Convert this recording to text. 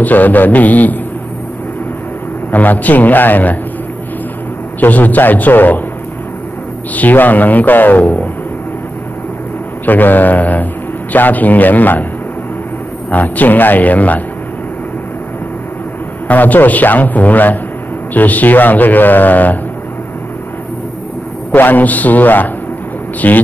者的利益。那么敬爱呢，就是在做，希望能够这个家庭圆满啊，敬爱圆满。那么做降服呢，就是希望这个官司啊，吉。